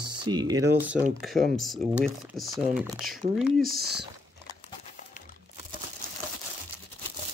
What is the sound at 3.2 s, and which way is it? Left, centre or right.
Speech, right.